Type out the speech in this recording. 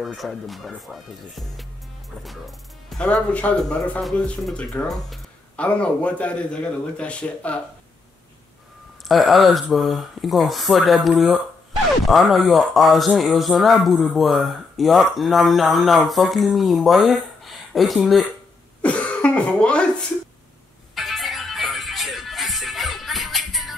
Ever tried the butterfly position with a girl? Have I ever tried the butterfly position with a girl? I don't know what that is. I gotta look that shit up. Hey, Alex, bro, you gonna fuck that booty up? I know your eyes and ears on that booty, boy. Yup, nom nom nom. Fuck you mean, boy? 18 lit. What?